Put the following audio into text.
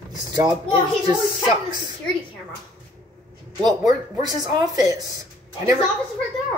This job just Well, he's always checking the sucks. security camera. Well, where's his office? His office is right there.